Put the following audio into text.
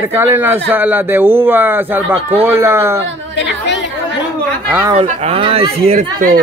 Calen las de uva, salvacola. De las sellas. Ah, es cierto.